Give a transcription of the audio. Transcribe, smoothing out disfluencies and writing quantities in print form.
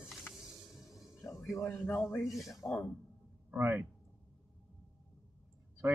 So he wasn't always at home. Right. So.